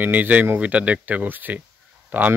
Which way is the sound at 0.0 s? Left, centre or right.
Right.